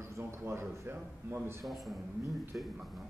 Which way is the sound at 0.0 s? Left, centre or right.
Right.